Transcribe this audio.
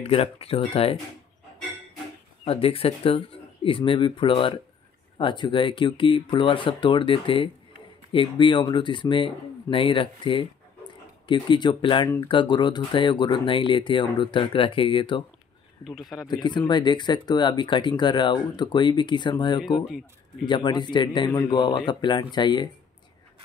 Grafted होता है। और देख सकते हो इसमें भी फ्लावर आ चुका है, क्योंकि फ्लावर सब तोड़ देते, एक भी अमरूद इसमें नहीं रखते, क्योंकि जो प्लांट का ग्रोथ होता है वो ग्रोथ नहीं लेते अमरूद तक रखेंगे तो। किसान भाई देख सकते हो अभी कटिंग कर रहा हूँ। तो कोई भी किसान भाइयों को Japanese red diamond guava का प्लांट चाहिए।